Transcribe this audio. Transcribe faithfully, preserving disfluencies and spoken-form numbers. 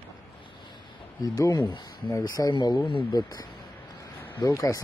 Įdomų, ne visai malonų, bet daug ką.